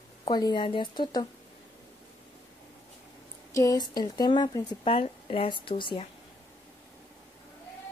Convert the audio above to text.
Cualidad de astuto, que es el tema principal, la astucia.